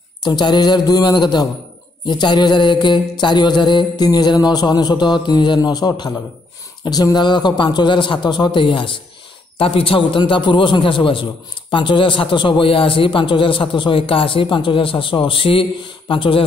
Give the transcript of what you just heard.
ତେଣୁ 4002 ମାନେ କେତେ ହେବ? ଏ 4001, 4000, 3999, 3998। ଏଠି ସେମିତି ହେଲା ଦେଖ, 5783, ତା ପିଛାକୁ ତେଣୁ ତା ପୂର୍ବ ସଂଖ୍ୟା ସବୁ ଆସିବ। 5782, 5781, 5780, 5000।